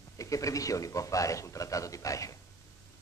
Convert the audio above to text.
E che previsioni può fare sul trattato di pace?